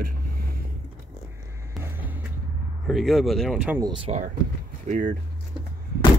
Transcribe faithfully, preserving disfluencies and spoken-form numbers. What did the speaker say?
Pretty good, but they don't tumble as far. Weird.